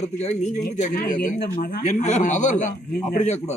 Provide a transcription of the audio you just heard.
நீங்க வந்து கேட்க முடியாது. எந்த மதம்? என்ன மதம் இல்ல, அப்படி கேட்க கூடாது.